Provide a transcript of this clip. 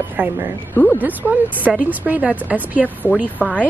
Primer. Ooh, this one setting spray that's SPF 45.